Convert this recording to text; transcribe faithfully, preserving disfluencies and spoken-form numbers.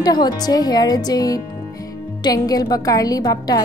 এটা হচ্ছে হেয়ারের যেই ট্যাঙ্গেল বা কার্লি ভাবটা।